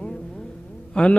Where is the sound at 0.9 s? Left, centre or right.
Left.